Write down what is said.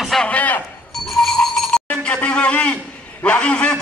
Vert. Même catégorie, l'arrivée.